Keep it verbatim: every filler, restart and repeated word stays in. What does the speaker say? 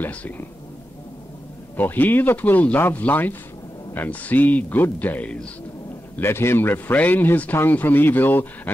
Blessing. For he that will love life and see good days, let him refrain his tongue from evil and.